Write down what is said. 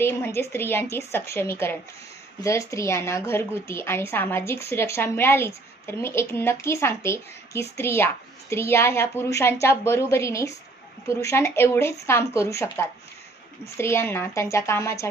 ते म्हणजे स्त्रियांची सक्षमीकरण. जर स्त्रियांना घरगुती आणि सामाजिक सुरक्षा मिळालीच तर मी एक नक्की सांगते की स्त्रिया ह्या पुरुषांच्या बरोबरीने पुरुषांएवढेच काम करू शकतात. स्त्रियांना त्यांच्या कामाच्या.